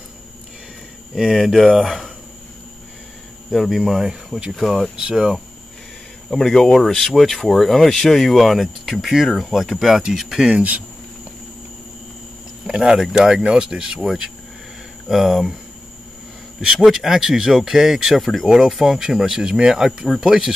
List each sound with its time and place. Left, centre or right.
1.1 s speech: centre
3.5 s speech: centre
4.9 s speech: centre
6.3 s speech: centre
12.6 s speech: centre
13.4 s speech: right; by 15.4 s centre
16.5 s speech: centre